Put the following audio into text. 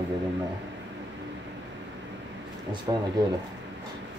Good in there. It's been a good